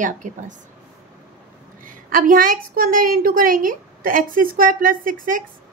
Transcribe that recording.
आपके पास। अब यहाँ x को अंदर इंटू करेंगे तो x square plus 6x।